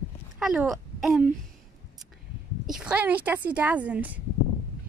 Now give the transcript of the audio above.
Hallo, ich freue mich, dass Sie da sind.